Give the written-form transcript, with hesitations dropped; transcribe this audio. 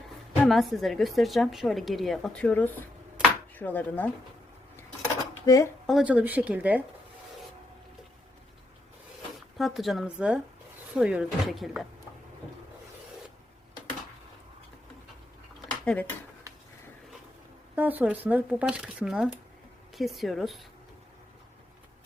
Hemen sizlere göstereceğim. Şöyle geriye atıyoruz şuralarını ve alacalı bir şekilde patlıcanımızı soyuyoruz bu şekilde. Evet. Daha sonrasında bu baş kısmını kesiyoruz.